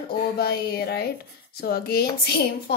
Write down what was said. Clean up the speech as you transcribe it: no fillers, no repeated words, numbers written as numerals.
O by A, right? So again same